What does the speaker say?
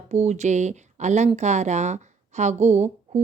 ಪೂಜೆ, ಅಲಂಕಾರ ಹಾಗೂ.